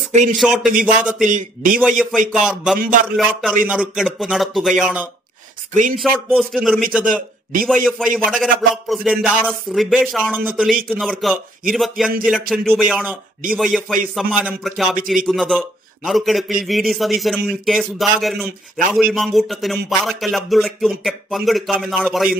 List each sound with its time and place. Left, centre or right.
0.1 s speech: right
0.4 s a man's voice: centre
1.2 s a man's voice: right
1.8 s a man's voice: centre
2.8 s a man's voice: right
3.2 s a man's voice: centre